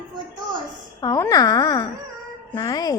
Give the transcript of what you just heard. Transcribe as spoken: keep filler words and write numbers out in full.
Photos. అవునా? Nice.